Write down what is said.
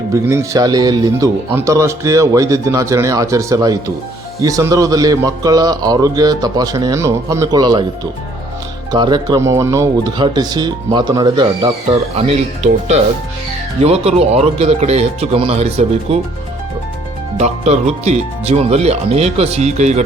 Beginning ಶಾಲೆಯಲ್ಲಿಂದು ಅಂತಾರಾಷ್ಟ್ರೀಯ ವೈದ್ಯ ದಿನಾಚರಣೆ ಆಚರಿಸಲಾಯಿತು. ಈ ಸಂದರ್ಭದಲ್ಲಿ ಮಕ್ಕಳ ಆರೋಗ್ಯ ತಪಾಸಣೆಯನ್ನು ಹಮ್ಮಿಕೊಳ್ಳಲಾಗಿತ್ತು. ಕಾರ್ಯಕ್ರಮವನ್ನು ಉದ್ಘಾಟಿಸಿ ಮಾತನಾಡಿದ ಡಾಕ್ಟರ್ ಅನಿಲ್ ತೋಟದ್, ಯುವಕರು ಆರೋಗ್ಯದ ಕಡೆ ಹೆಚ್ಚು ಗಮನ ಹರಿಸಬೇಕು. ಡಾಕ್ಟರ್ ವೃತ್ತಿ ಜೀವನದಲ್ಲಿ ಅನೇಕ ಸಿಹಿ ಕಹಿ.